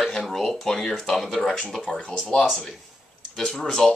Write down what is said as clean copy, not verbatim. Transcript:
Right-hand rule, pointing your thumb in the direction of the particle's velocity. This would result